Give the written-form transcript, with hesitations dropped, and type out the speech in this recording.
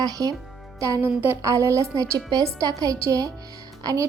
आहे. त्यानंतर आलं लसणाची पेस्ट टाकायची आहे आणि.